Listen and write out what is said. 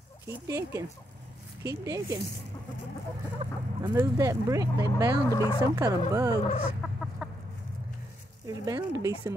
Keep digging. Keep digging. I moved that brick. There's bound to be some kind of bugs. There's bound to be some.